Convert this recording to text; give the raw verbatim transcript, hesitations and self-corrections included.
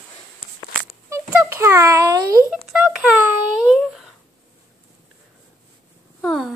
It's okay. It's okay. Oh.